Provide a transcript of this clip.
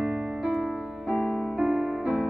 (no speech)